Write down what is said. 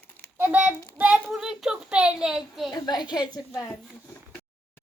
Ben bunu çok beğendim. Berkay çok beğendi.